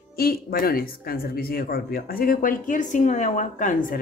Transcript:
Y varones, Cáncer, Piscis y Escorpio. Así que cualquier signo de agua, Cáncer,